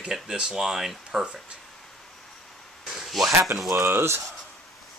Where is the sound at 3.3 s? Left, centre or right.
Right.